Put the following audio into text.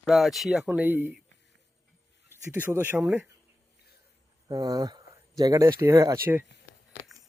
আমরা আছি এখন এই স্মৃতিসৌধের সামনে। জায়গাটা জাস্ট এভাবে আছে।